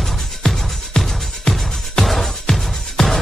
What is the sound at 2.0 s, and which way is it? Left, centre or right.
Music, centre.